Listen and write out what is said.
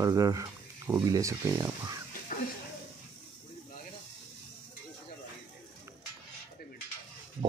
Burger वो भी ले सकते हैं यहाँ पर।